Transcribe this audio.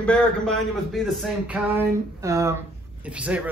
Bear combine, you must be the same kind. If you say it